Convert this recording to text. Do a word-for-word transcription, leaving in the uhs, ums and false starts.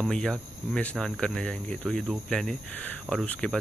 मैया में स्नान करने जाएंगे। तो ये दो प्लान है। और उसके बाद।